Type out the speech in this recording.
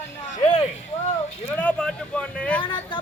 ஏய், என்னடா பாட்டு பாடுனே?